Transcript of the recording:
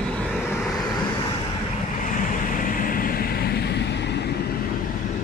(no speech)